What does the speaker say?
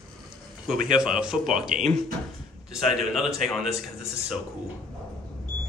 We'll be here for a football game. Decided to do another take on this because this is so cool.